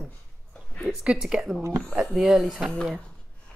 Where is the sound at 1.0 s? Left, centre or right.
Centre.